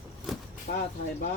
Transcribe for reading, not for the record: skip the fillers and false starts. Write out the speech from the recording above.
ป้าไทยบ้าน